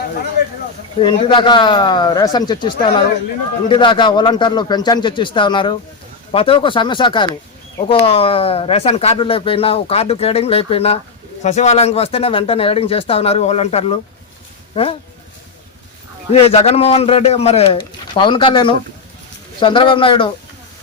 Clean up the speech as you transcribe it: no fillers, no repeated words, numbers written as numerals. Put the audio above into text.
ఇంటి దాకా రేషన్ చర్చిస్తూ ఉన్నారు, ఇంటి దాకా వాలంటీర్లు పెన్షన్ చర్చిస్తూ ఉన్నారు. ప్రతి ఒక్క సమస్య కానీ ఒక రేషన్ కార్డు లేకపోయినా, ఒక కార్డు కేడింగ్ లేకపోయినా సచివాలయానికి వస్తేనే వెంటనే ఏడింగ్ చేస్తూ ఉన్నారు వాలంటీర్లు. ఈ జగన్మోహన్ రెడ్డి, మరి పవన్ కళ్యాణ్, చంద్రబాబు నాయుడు.